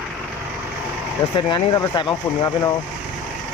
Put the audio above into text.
เดี๋ยวเสร็จงานนี้เราไปใส่บางฝุ่นครับพี่น้อง